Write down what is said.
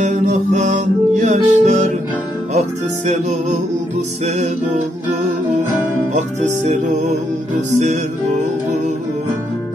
Akan yaşlar aktı sel oldu, sel oldu, aktı sel oldu, sel oldu.